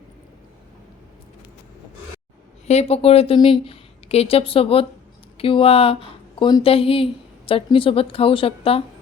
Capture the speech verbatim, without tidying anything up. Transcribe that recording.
हे पकोडे तुम्ही केचपसोबत किंवा कोणत्याही चटणीसोबत खाऊ शकता.